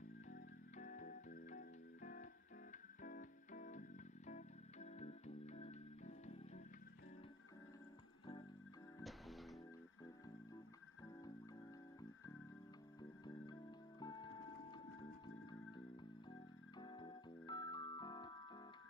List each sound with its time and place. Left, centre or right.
0.3 s music: left
9.0 s music: centre
13.2 s music: centre